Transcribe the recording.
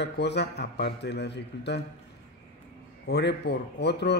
Cosa aparte de la dificultad. Ore por otros.